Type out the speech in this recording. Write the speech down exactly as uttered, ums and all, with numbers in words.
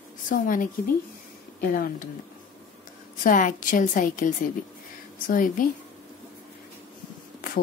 So మనకి ఇది ఎలా ఉంటుంది. So actual cycles ఇవి. సో ఇవి.